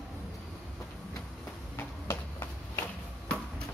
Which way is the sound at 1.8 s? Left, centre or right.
Left.